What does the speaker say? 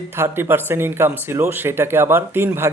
30% income ছিল সেটাকে আবার 3 ভাগে।